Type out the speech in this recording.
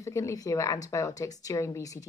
Significantly fewer antibiotics during BCG.